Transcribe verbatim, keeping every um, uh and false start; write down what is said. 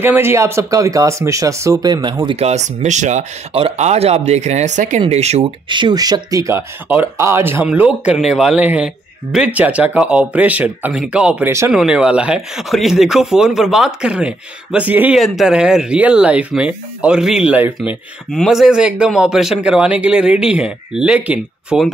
Welcome है जी आप सबका विकास मिश्रा शो पे। मैं हूं विकास मिश्रा और आज आप देख रहे हैं second day shoot Shiv Shakti का। और आज हम लोग करने वाले हैं ब्रिज चाचा का ऑपरेशन। अब इनका ऑपरेशन होने वाला है और ये देखो फोन पर बात कर रहे हैं। बस यही अंतर है रियल लाइफ में और रील लाइफ में। मज़े से एकदम ऑपरेशन करवाने के लिए रेडी हैं, लेकिन फोन।